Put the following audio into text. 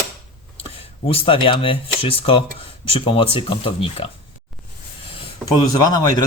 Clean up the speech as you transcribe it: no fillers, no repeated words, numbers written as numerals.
Ustawiamy wszystko przy pomocy kątownika. Poluzowana, moi drodzy,